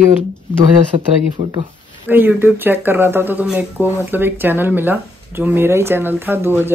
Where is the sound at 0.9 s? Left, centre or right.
Right.